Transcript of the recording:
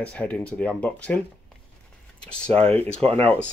Let's head into the unboxing. So it's got an outer